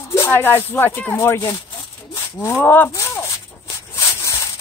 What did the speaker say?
Alright guys, this is what I think of Morgan. Whoop.